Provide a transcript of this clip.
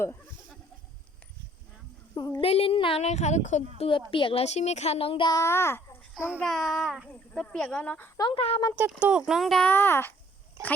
ได้เล่นน้ำเลยค่ะทุกคนตัวเปียกแล้วใช่ไหมคะน้องดา น้องดา ตัวเปียกแล้วเนาะน้องดามันจะตกน้องดา